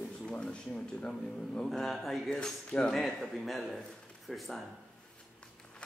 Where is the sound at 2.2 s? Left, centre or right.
Centre.